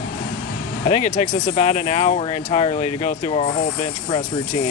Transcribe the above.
I think it takes us about an hour entirely to go through our whole bench press routine.